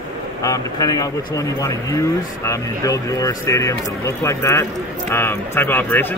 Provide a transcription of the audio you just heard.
Depending on which one you want to use, you build your stadium to look like that type of operation.